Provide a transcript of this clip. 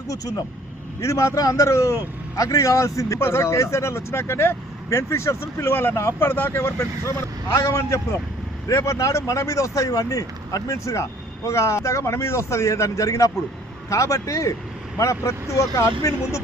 కూర్చుందాం. ఇది మాత్రం అందరూ అగ్రి కావాల్సింది. కంపల్సరీ కేసీఆర్ వచ్చినాకనే బెనిఫిషియర్స్ పిలవాలన్న. అప్పటిదాకా ఎవరు బెనిఫిషియర్ మనం ఆగమని చెప్పుదాం. రేపటి నాడు మన మీద వస్తాయి ఇవన్నీ అడ్మిన్స్గా ఒక మన మీద వస్తుంది ఏదైనా జరిగినప్పుడు. కాబట్టి మన ప్రతి ఒక్క అడ్మిన్ ముందు.